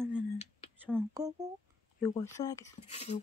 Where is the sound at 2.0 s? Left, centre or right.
Centre.